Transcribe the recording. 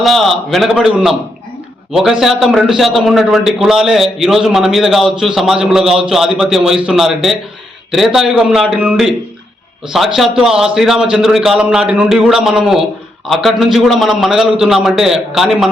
వెనకబడి ఉన్నాం. 1% 2% ఉన్నటువంటి కులాలే ఈరోజు మన మీద కావచ్చు, సమాజంలో కావచ్చు ఆధిపత్యం వహిస్తున్నారంటే, త్రేతాయుగం నాటి నుండి సాక్షాత్తు ఆ శ్రీరామచంద్రుని కాలం నాటి నుండి కూడా మనము అక్కడి నుంచి కూడా మనం మనగలుగుతున్నామంటే, కానీ మన